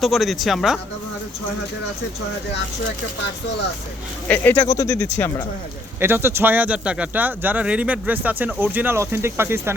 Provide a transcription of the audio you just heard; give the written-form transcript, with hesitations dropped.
করে দিচ্ছি আমরা? সাদাবাহারের 6000 আছে, 6800 একটা পার্সোয়ালা আছে। এটা কত দিয়ে দিচ্ছি আমরা? 6000। এটা হচ্ছে 6000 টাকাটা। যারা রেডিমেড ড্রেস আছেন, অরিজিনাল অথেন্টিক পাকিস্তানি।